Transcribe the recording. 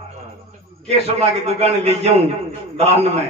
केसोना की दुकान ले जाऊं दान में।